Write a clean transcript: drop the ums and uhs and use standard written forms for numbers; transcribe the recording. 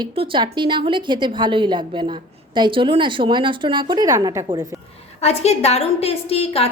একটু চাটনি না হলে খেতে ভালোই লাগবে না। তাই চলুন আর সময় নষ্ট না করে রান্নাটা করে ফেলি। আজকে দারুণ টেস্টি।